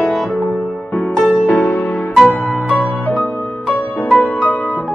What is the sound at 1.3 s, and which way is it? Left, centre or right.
Music, centre.